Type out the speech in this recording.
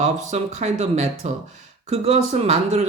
Of some kind of metal. 그것은 만들어졌.